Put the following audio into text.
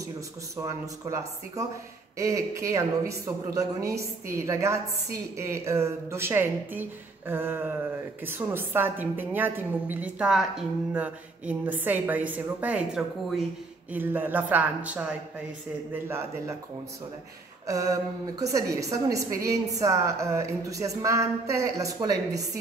Lo scorso anno scolastico e che hanno visto protagonisti ragazzi e docenti che sono stati impegnati in mobilità in sei paesi europei, tra cui la Francia, il paese della console. Cosa dire? È stata un'esperienza entusiasmante, la scuola ha investito.